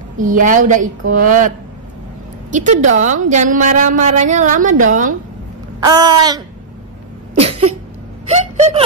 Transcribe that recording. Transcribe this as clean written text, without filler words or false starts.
Iya, udah ikut. Gitu dong, jangan marah-marahnya lama dong.